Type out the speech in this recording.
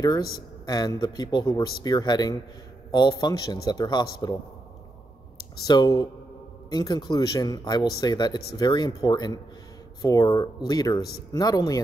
Leaders and the people who were spearheading all functions at their hospital. So, in conclusion, I will say that it's very important for leaders, not only